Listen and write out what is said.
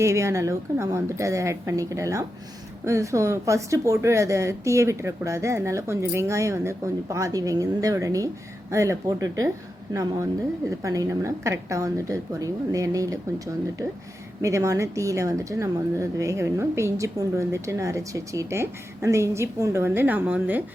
தேவையான அளவுக்கு நம்ம வந்துட்டு அதை ஆட் பண்ணிக்கிடலாம். ஸோ ஃபஸ்ட்டு போட்டு அதை தீய விட்டுறக்கூடாது. அதனால் கொஞ்சம் வெங்காயம் வந்து கொஞ்சம் பாதி வெந்த உடனே அதில் போட்டுட்டு நம்ம வந்து இது பண்ணினோம்னா கரெக்டாக வந்துட்டு அது பொரியும். அந்த எண்ணெயில் கொஞ்சம் வந்துட்டு மிதமான தீயில் வந்துட்டு நம்ம வந்து அது வேக விடணும். இப்போ இஞ்சி பூண்டு வந்துட்டு நான் அரைச்சி வச்சுக்கிட்டேன். அந்த இஞ்சி பூண்டு வந்து நாம் வந்து